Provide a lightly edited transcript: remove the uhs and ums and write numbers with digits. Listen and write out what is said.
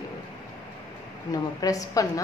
நம்ம ப்ரெஸ் பண்ணால்.